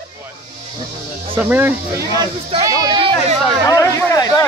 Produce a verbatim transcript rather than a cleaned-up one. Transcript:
What? Somewhere? You guys are starting. No, you guys start. You guys.